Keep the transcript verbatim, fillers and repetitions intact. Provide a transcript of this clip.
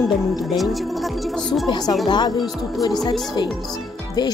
Anda muito bem, super saudável e os tutores satisfeitos. Veja.